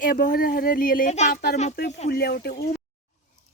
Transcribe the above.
এবারে হারে লিয়ে পাতার মতোই ফুলে ওঠে। ও।